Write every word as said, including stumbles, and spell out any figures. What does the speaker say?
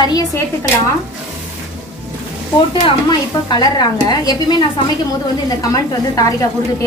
கறியை சேர்த்துக்கலாம். போட்டு அம்மா இப்போ கலர்றாங்க. எப்பயுமே நான் சமைக்கும் போது வந்து இந்த கமெண்ட் வந்து தாரிகா கொடுத்துட்டே.